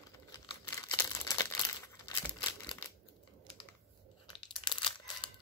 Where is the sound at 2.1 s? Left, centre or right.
Centre.